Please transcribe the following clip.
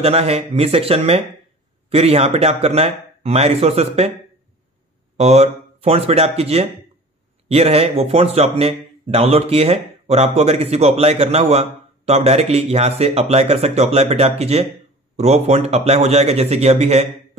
जाना है मी सेक्शन में, फिर यहाँ पे टैप करना है माई रिसोर्सेज पे और फॉन्ट्स पे टैप कीजिए। ये रहे वो फॉन्ट्स जो आपने डाउनलोड किए हैं और आपको अगर किसी को अप्लाई करना हुआ तो आप डायरेक्टली यहाँ से अप्लाई कर सकते हो। अप्लाई पे टैप कीजिए, रो फॉन्ट अप्लाई हो जाएगा जैसे कि अभी है।